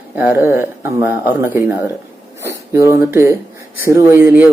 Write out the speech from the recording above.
யாரு? நம்ம அருணகிரிநாதர். இவர் வந்துட்டு சிறு வயதிலேயே